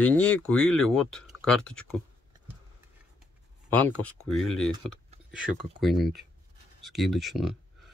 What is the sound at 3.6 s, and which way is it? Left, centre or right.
Speech, centre.